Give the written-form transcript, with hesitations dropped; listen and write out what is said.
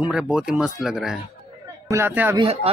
घूम रहे, बहुत ही मस्त लग रहा है। मिलाते हैं अभी।